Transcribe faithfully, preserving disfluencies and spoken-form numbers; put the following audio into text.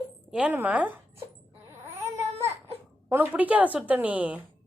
ஏனும்மா உனக்கு பிடிக்காத சுடு தண்ணி?